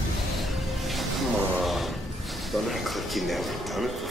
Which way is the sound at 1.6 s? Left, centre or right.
Centre.